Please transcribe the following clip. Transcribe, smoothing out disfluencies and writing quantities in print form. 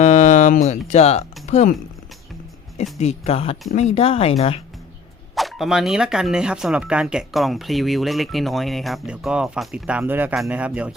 เหมือนจะเพิ่ม SD card ไม่ได้นะ ประมาณนี้แล้วกันนะครับสำหรับการแกะกล่องพรีวิวเล็กๆน้อยๆนะครับ เดี๋ยวก็ฝากติดตามด้วยแล้วกันนะครับ เดี๋ยว